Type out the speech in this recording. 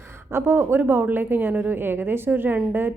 അപ്പോൾ ഒരു ബൗളിലേക്ക് ഞാനൊരു ഏകദേശം ഒരു 2